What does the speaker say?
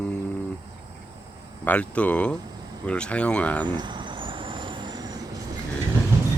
말뚝을 사용한.